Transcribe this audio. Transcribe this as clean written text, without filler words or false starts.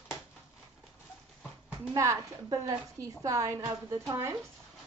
Matt Beleskey, sign of the times.